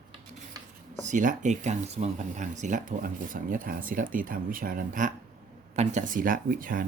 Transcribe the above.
Sīla ekaṃ sumaṃ bandhaṃ sīladdho aṅkusaṃ yathā sīlatīdhaṃ vijānantha pañca sīlavijāna.